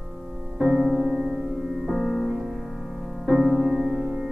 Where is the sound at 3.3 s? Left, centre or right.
Centre.